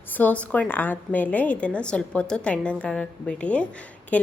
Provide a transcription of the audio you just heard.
ಸೋಸ್ಕೊಂಡು ಆದಮೇಲೆ ಇದನ್ನು ಸ್ವಲ್ಪ ಹೊತ್ತು ತಣ್ಣಗಾಗಕ್ಕೆ ಬಿಡಿ.